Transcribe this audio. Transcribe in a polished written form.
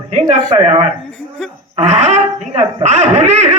ಹಿಂಗ ಆಗ್ತಾವ ಯಾವ. ಹಿಂಗ ಆಗ್ತಾವ. ಆ ಹುಲಿ.